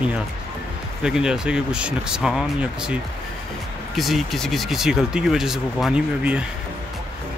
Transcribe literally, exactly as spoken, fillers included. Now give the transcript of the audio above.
यार, लेकिन जैसे कि कुछ नुकसान या किसी किसी किसी किसी किसी गलती की वजह से वो पानी में भी है।